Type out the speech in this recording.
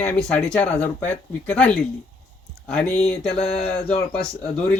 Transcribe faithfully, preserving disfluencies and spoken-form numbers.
आम्ही साडेचार हजार रुपयात विकत आणलेली आणि त्याला जवळपास दोरी.